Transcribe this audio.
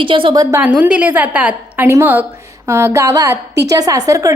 तिच्यासोबत बांधून दिले जातात आणि मग गावात तिच्या सासरकडे.